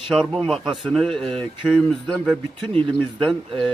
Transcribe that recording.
Şarbon vakasını köyümüzden ve bütün ilimizden